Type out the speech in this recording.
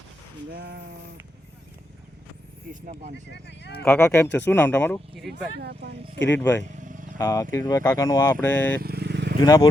કૃષ્ણ 500. કાકા, કેમ છે? શું નામ તમારું? કિરીટભાઈ. હા, કિરીટભાઈ કાકાનું આ આપણે જૂના.